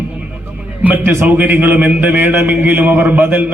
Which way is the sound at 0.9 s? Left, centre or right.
Right.